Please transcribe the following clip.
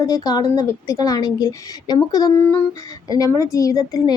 കാണുന്ന വ്യക്തികളാണെങ്കിൽ നമുക്കിതൊന്നും നമ്മുടെ ജീവിതത്തിൽ.